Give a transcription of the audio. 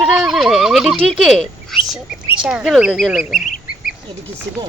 টাকা করে এটি টিকে গেল গা, গেল গা। এটা কি ছিল?